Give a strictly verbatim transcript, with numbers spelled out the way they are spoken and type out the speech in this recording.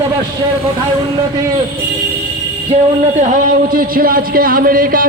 ভারতবর্ষের কোথায় উন্নতি? যে উন্নতি হওয়া উচিত ছিল আজকে আমেরিকা।